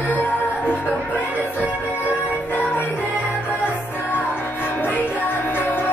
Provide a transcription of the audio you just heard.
But we're just living life and we never stop. We got the